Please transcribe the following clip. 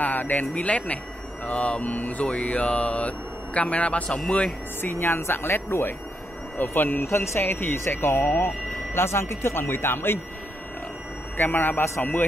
Đèn bi led này, rồi camera 360, xi nhan dạng led đuổi. Ở phần thân xe thì sẽ có la răng kích thước là 18 inch, camera 360.